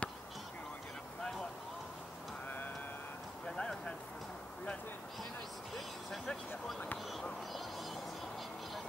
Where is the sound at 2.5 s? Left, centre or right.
Left.